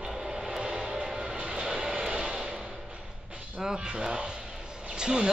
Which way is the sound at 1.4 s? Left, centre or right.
Right.